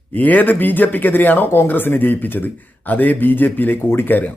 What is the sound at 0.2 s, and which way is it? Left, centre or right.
Speech, left.